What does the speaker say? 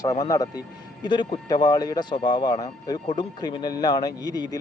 ശ്രമം നടത്തി. ഇതൊരു കുറ്റവാളിയുടെ സ്വഭാവമാണ്. ഒരു കൊടും ക്രിമിനലിനാണ് ഈ രീതിയിൽ.